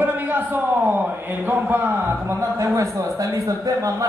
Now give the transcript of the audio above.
Bueno, amigazo, el compa comandante Hueso, está listo el tema.